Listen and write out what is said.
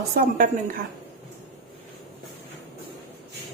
ซ่อมแป๊บหนึ่งค่ะ